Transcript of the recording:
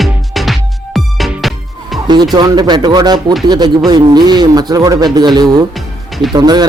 ఇక చూడండి, పెట్ట కూడా పూర్తిగా తగ్గిపోయింది, మచ్చలు కూడా పెద్దగా లేవు. ఇది తొందరగా.